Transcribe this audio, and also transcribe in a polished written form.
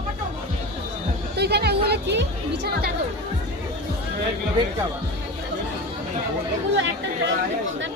তো এখানে এগুলো কি বিছানা চাদর? এগুলো একটা।